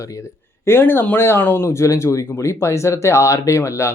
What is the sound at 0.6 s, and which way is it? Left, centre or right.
Speech, left.